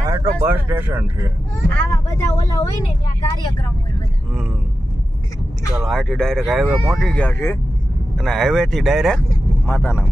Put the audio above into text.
આ તો bus station છે. આવા બધા ઓલા હોય ને ત્યાં કાર્યક્રમ હોય બધા. ચલો, અહીંથી ડાયરેક્ટ હાઈવે પહોંચી ગયા છે અને હાઈવે થી ડાયરેક્ટ માતાના.